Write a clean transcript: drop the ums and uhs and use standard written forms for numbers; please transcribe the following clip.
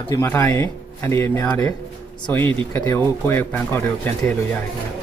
အပြင်မှာထားရင်အန္တရာယ်များတယ်ဆိုရင်ဒီကတ်ထဲကိုကိုယ့်ရဲ့ဘဏ်ကောက်ထဲကိုပြန်ထည့်လို့ရတယ်ခင်ဗျ။